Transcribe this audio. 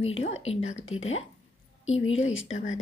Video ಎಂಡಾಗುತ್ತಿದೆ. ಈ video ಇಷ್ಟವಾದ.